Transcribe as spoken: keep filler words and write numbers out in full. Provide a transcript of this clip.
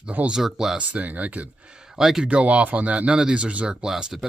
The whole Zerk Blast thing, I could, I could go off on that. None of these are Zerk Blasted, but